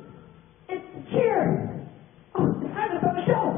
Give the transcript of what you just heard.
It's the chair. Oh, it's time to start the show.